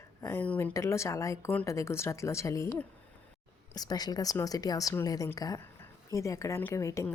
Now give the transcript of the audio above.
వింటర్లో చాలా ఎక్కువ ఉంటుంది గుజరాత్లో చలి. స్పెషల్గా స్నో సిటీ అవసరం లేదు ఇంకా. ఇది ఎక్కడానికి వెయిటింగ్.